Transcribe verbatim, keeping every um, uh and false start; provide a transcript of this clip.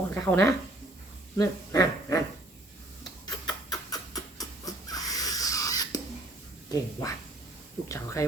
ข้าวนะ เนี่ยอ่ะอ่ะ เก่งว่ะ ลูกสาวใคร